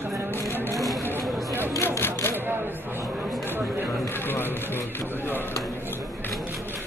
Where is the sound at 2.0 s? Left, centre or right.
Left.